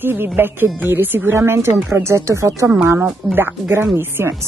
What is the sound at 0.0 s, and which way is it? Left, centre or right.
Speech, right.